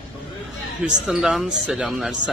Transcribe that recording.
Houston'dan selamlar.